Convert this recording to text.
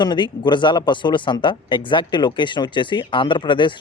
ఉన్నది గురజాల పశువుల సంత. ఎగ్జాక్ట్ లొకేషన్ వచ్చేసి ఆంధ్రప్రదేశ్.